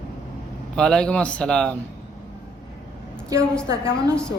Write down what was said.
ওয়ালাইকুম আসসালাম। কি অবস্থা, কেমন আছো?